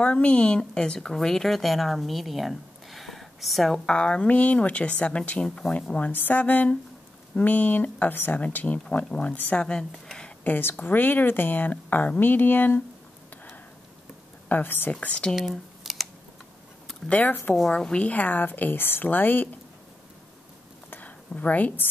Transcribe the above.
Our mean is greater than our median. So our mean, which is 17.17, mean of 17.17 is greater than our median of 16. Therefore, we have a slight right